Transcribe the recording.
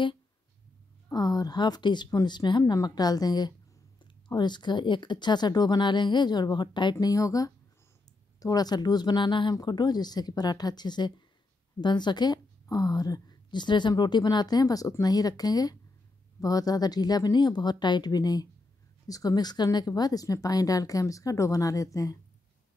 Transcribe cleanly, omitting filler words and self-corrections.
और ½ टीस्पून इसमें हम नमक डाल देंगे और इसका एक अच्छा सा डो बना लेंगे जो बहुत टाइट नहीं होगा। थोड़ा सा लूज़ बनाना है हमको डो, जिससे कि पराठा अच्छे से बन सके। और जिस तरह से हम रोटी बनाते हैं बस उतना ही रखेंगे, बहुत ज़्यादा ढीला भी नहीं और बहुत टाइट भी नहीं। इसको मिक्स करने के बाद इसमें पानी डाल के हम इसका डो बना लेते हैं।